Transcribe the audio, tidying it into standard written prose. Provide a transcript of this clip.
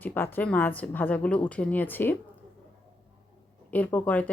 পাত্রে মাছ ভাজাগুলো উঠিয়ে নিয়েছি। এরপর কড়াইতে